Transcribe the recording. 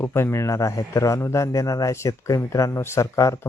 रुपये मिळणार आहे. तर अनुदान देणार आहे शेतकरी मित्रांनो सरकार.